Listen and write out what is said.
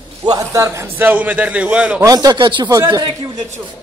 واحد ضارب حمزاوي ما دار ليه والو. وانت كتشوف. كي ولا تشوف.